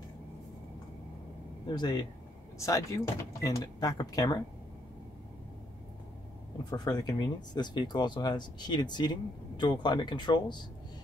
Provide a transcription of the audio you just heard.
There's a side view and backup camera. And for further convenience, this vehicle also has heated seating, dual climate controls,